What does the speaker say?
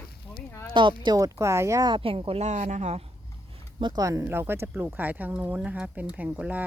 ตอบโจทย์กว่าหญ้าแพงโกล่านะคะ เมื่อก่อนเราก็จะปลูกขายทางนู้นนะคะ เป็นแพงโกล่า